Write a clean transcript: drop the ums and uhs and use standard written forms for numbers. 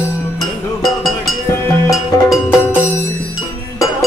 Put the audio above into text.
ಮೆಲುವ ಬಗೆ.